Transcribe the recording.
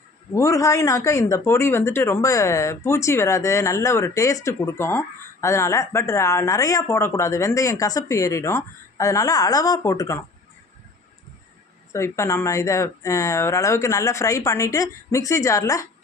ஊறுகாய்னாக்கா இந்த பொடி வந்துட்டு ரொம்ப பூச்சி வராது, நல்ல ஒரு டேஸ்ட்டு கொடுக்கும். அதனால் பட் நிறையா போடக்கூடாது, வெந்தயம் கசப்பு ஏறிடும். அதனால் அளவாக போட்டுக்கணும். ஸோ இப்போ நம்ம இதை ஓரளவுக்கு நல்லா ஃப்ரை பண்ணிவிட்டு மிக்ஸி ஜாரில்.